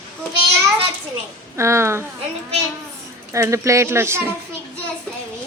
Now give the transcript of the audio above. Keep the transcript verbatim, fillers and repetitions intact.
Plates వచ్చినాయి. ఆ, రెండు ప్లేట్స్. రెండు ప్లేట్లు వచ్చినాయి. ఫిట్ చేసేవి.